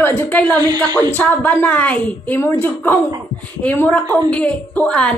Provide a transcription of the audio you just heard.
Wa jud kay lami ka kuntsaba nay. Imo jud kong imo ra kong gi kuan.